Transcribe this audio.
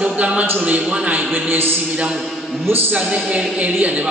Okugamba nti ono ye mwana wange gwe neesiimiramu. Musa ne Eriya ne.